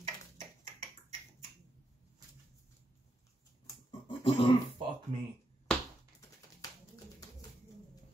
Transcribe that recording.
Fuck me.